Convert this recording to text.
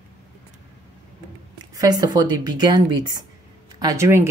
First of all, they began with Ajuri.